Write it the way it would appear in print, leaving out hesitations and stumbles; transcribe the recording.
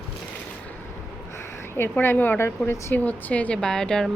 এরপরে আমি অর্ডার করেছি হচ্ছে যে বায়োডার্মা।